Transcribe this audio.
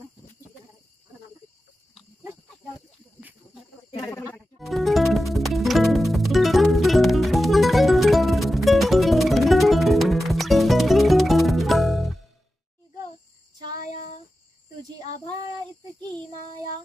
ग छाया तुझी आभाळा इतकी माया.